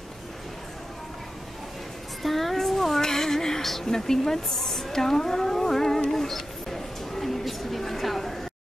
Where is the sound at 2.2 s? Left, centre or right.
Centre.